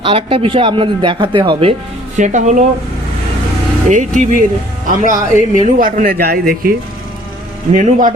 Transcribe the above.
আর একটা বিষয় আপনাদের দেখাতে হবে, সেটা হলো এই টিভির আমরা এই মেনু বাটনে যাই, দেখি মেনু।